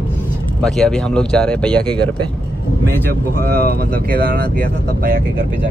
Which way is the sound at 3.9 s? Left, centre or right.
Right.